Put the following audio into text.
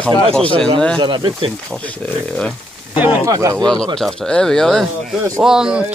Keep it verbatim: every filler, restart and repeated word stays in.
Compost in there. Compost here. Well, well looked after. Here we go then. One.